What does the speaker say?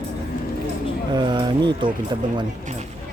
มีโตเป็นตะเบิงวันนะครับ